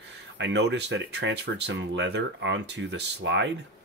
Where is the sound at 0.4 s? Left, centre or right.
Right.